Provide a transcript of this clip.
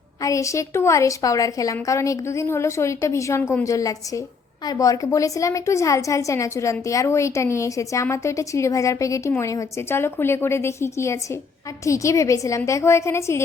আর এসে একটু ORS powder খেলাম, কারণ এক দুদিন হলো শরীরটা ভীষণ কমজোর লাগছে। আর বরকে বলেছিলাম একটু ঝাল ঝাল চানাচুর আনতে, আর ও এইটা নিয়ে এসেছে। আমার তো এটা চিড়ে ভাজার প্যাকেটই মনে হচ্ছে। চলো খুলে করে দেখি কি আছে। আর ঠিকই ভেবেছিলাম, দেখো এখানে চিড়ে।